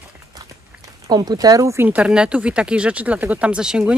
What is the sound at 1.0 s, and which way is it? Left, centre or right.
Speech, centre.